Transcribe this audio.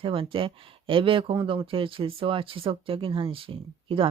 세 번째, 예배 공동체의 질서와 지속적인 헌신.